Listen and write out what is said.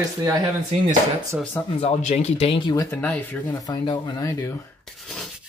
Obviously, I haven't seen this yet, so if something's all janky danky with the knife, you're gonna find out when I do.